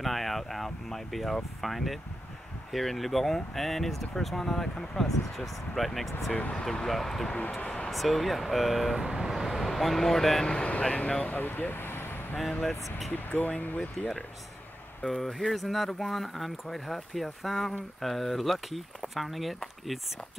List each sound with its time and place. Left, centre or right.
0.0 s vehicle: centre
2.7 s speech: centre
6.3 s speech: left
6.6 s speech: centre
7.5 s a sound: left
7.9 s speech: centre
10.5 s speech: left
11.3 s vehicle: left
12.4 s speech: centre
13.1 s speech: left
15.0 s speech: centre